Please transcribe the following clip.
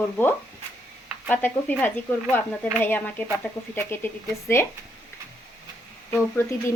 করব, পাতাকপি ভাজি করব। আপনাদের ভাই আমাকে পাতাকপিটা কেটে দিতেছে। তো প্রতিদিন।